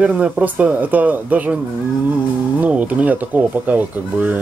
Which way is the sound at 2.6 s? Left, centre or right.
Right.